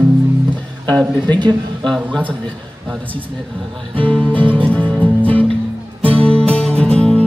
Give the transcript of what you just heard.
Meneer Denken, hoe gaat dat nu weer? Dat is iets met...